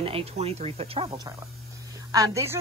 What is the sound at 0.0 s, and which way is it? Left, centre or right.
A woman's voice, right.